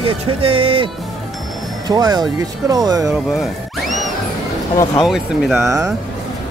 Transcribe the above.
이게 최대 좋아요. 이게 시끄러워요, 여러분. 한번 가보겠습니다.